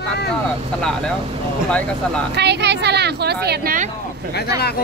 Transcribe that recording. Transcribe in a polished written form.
ตันก็สละแล้วไลท์ก็สละ ใครสละขอเสียบนะ ใครสละ